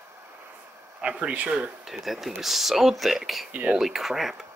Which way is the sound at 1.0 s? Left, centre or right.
Right.